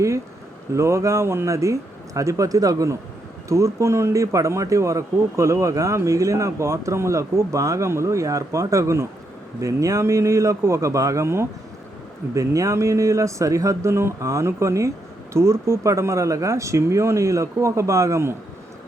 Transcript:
లోగా ఉన్నది అధిపతిదగును. తూర్పు నుండి పడమటి వరకు కొలువగా మిగిలిన గోత్రములకు భాగములు ఏర్పాటగును. బెన్యామీనీయులకు ఒక భాగము, బెన్యామీనీయుల సరిహద్దును ఆనుకొని తూర్పు పడమరలుగా షిమ్యోనీయులకు ఒక భాగము.